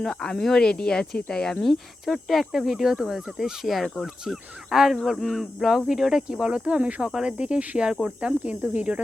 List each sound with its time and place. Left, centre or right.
0.0 s speech: centre
5.9 s speech: centre; by 9.0 s right